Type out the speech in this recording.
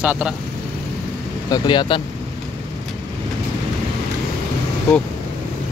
Satra. Gak kelihatan. Tuh.